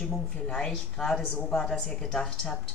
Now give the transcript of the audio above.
Stimmung vielleicht gerade so war, dass ihr gedacht habt,